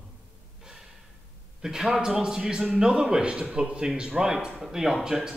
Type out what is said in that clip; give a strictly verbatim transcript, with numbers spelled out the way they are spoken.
The character wants to use another wish to put things right, but the object